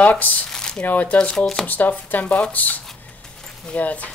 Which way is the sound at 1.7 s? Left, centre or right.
Left.